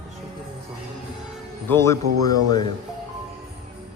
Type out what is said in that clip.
До Липової алеї.